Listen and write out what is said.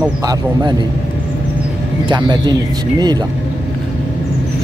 الموقع الروماني نتاع مدينة ميلا.